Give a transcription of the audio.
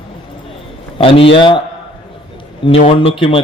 आणि या निवडणुकीमध्ये.